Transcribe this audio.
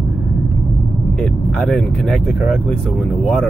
I didn't connect it correctly, so when the water